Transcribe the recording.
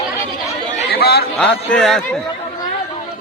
এবার আস্তে আস্তে।